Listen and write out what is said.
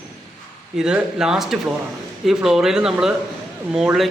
ഇത് ലാസ്റ്റ് ഫ്ലോറാണ്. ഈ ഫ്ലോറിൽ നമ്മൾ മുകളിലേക്ക്.